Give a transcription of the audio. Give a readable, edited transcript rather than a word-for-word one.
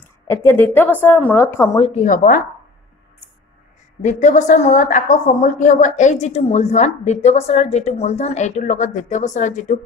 এতিয়া দ্বিতীয় বছৰৰ মূৰত সমূল কি হ'ব? দ্বিতীয় বছৰৰ মূৰত আকৌ সমূল কি হ'ব? এই যিটো মূলধন, দ্বিতীয় বছৰৰ যিটো মূলধন, এইটোৰ লগত দ্বিতীয় বছৰৰ যিটো